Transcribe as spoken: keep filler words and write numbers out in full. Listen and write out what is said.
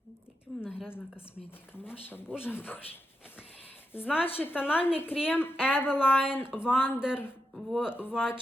Яка в мене грязна косметика. Маша, боже, боже. Значит, тональный крем Eveline Wonder Watch.